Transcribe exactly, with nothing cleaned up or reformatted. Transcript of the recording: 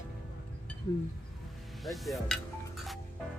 อืม ได้เจียว